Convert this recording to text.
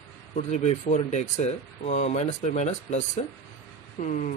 Root 3 by 4 into x, minus by minus plus.